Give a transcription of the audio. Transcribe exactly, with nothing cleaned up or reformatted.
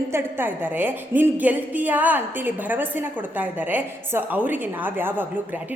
ತಡ್ತಾ ಇದ್ದಾರೆ, ನೀನು ಗೆಲ್ತೀಯಾ ಅಂತೇಳಿ ಭರವಸೆನ ಕೊಡ್ತಾ ಇದ್ದಾರೆ. ಸೊ ಅವರಿಗೆ ನಾವು ಯಾವಾಗಲೂ ಗ್ರ್ಯಾಟಿಟ್ಯೂಡ್.